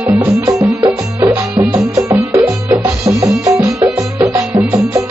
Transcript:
(no speech)